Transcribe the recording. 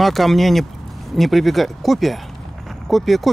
А ко мне не прибегай. Копия. Копия, копия.